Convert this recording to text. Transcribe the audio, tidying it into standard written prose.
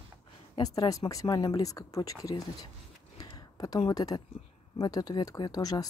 Я стараюсь максимально близко к почке резать. Потом вот эту ветку я тоже